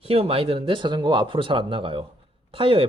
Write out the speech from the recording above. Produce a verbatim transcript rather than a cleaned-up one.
힘은 많이 드는데 자전거가 앞으로 잘 안 나가요. 타이어.